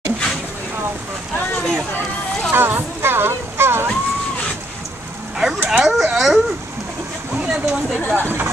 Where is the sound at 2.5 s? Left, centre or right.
Right.